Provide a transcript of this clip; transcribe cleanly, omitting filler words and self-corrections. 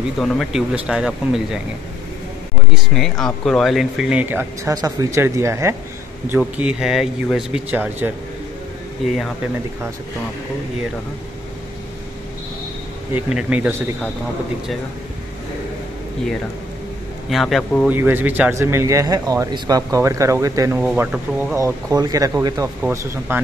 भी दोनों में ट्यूबलेस टायर आपको मिल जाएंगे। और इसमें आपको रॉयल एनफील्ड ने एक अच्छा सा फीचर दिया है जो कि है USB charger. ये यहाँ पे मैं दिखा सकता हूँ आपको, ये रहा, एक मिनट में इधर से दिखाता हूँ आपको दिख जाएगा। ये रहा, यहाँ पे आपको USB charger मिल गया है और इसको आप कवर करोगे तो वो वाटरप्रूफ होगा और खोल के रखोगे तो ऑफकोर्स उसमें पानी।